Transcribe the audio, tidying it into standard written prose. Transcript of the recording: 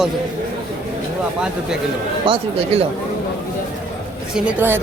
છે? 5 રૂપિયા કિલો. 5 રૂપિયા કિલો. પછી મિત્રો અહીંયા.